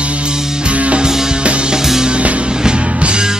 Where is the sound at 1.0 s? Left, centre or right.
Right.